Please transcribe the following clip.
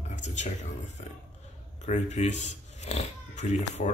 I have to check on the thing. Great piece, pretty affordable.